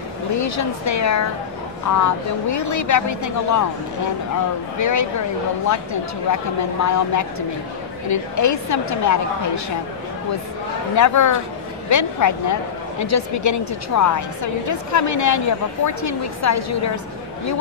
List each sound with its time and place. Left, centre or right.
0.4 s a woman's voice: left
4.7 s a woman's voice: left
6.3 s a woman's voice: left
11.0 s a woman's voice: left